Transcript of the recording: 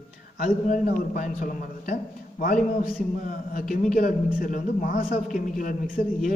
அதுக்கு முன்னாடி நான் ஒரு பாயிண்ட் சொல்ல மறந்துட்டேன். Volume of chemical அட்மிக்சரில் வந்து mass of chemical admixture A.